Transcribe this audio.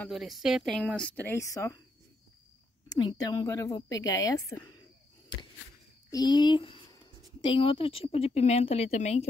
Amadurecer, tem umas três só. Então agora eu vou pegar essa. E tem outro tipo de pimenta ali também que